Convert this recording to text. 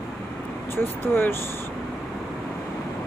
Чувствуешь.